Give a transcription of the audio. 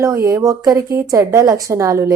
ఏ ఒక్కరికి చెడ్డ లక్షణాలు.